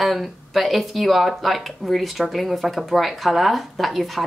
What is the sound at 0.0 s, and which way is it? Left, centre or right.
Speech, centre.